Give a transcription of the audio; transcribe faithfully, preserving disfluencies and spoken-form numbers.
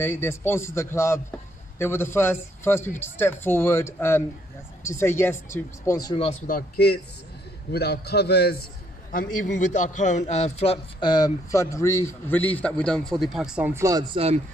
They, they sponsored the club. They were the first first people to step forward um, to say yes to sponsoring us with our kits, with our covers, um, even with our current uh, flood, um, flood relief, relief that we've done for the Pakistan floods. Um,